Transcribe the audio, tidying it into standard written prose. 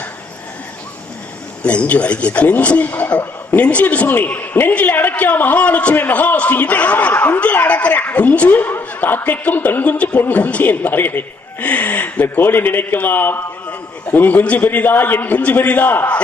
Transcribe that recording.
நெஞ்சு வலிக்கு. நெஞ்சு நெஞ்சு என்று சொன்னேன். நெஞ்சில அடக்கியா மகாலட்சுமி மகாஸ்ரீ. இதை குஞ்சுல அடக்கிறேன். குஞ்சு காக்கைக்கும் தன் குஞ்சு பொன் குஞ்சு என்பார்களே. இந்த கோழி நினைக்குமா, உன் குஞ்சு பெரிதா என் குஞ்சு பெரிதா?